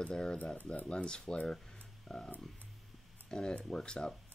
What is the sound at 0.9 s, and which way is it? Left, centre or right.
Speech, left.